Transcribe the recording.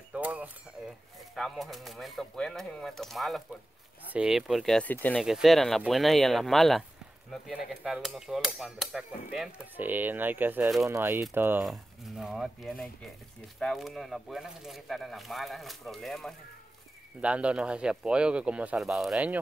Todos estamos en momentos buenos y en momentos malos, pues. Sí, porque así tiene que ser, en las buenas y en las malas. No tiene que estar uno solo cuando está contento. Sí, no hay que ser uno ahí todo. No, tiene que, si está uno en las buenas, tiene que estar en las malas, en los problemas. Dándonos ese apoyo que como salvadoreños.